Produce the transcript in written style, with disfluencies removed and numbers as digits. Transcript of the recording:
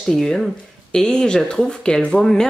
Une et je trouve qu'elle va